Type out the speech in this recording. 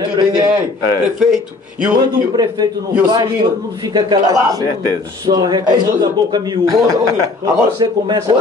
DNR, prefeito. Quando um prefeito não faz, todo mundo fica calado. Certeza. Só reclamando da boca miúda. Quando você começa.